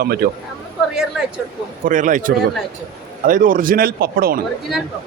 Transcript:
പറ്റുമോ? നമ്മൾ കൊറിയറിൽ അയച്ചു കൊടുക്കും. കൊറിയറിൽ അയച്ചു കൊടുക്കും. കൊറിയറിൽ അയച്ചു. അതായത് ഒറിജിനൽ പപ്പടമാണ്. ഒറിജിനൽ.